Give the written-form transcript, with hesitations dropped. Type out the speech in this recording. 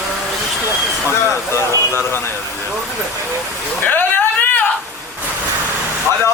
Zargana yazıyor. Hadi.